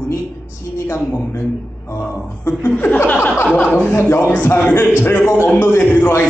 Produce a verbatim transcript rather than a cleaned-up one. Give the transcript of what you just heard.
분이 sinigang 먹는 어, 영- 영상. 영상을 저희가 꼭 업로드해드리도록 하겠습니다.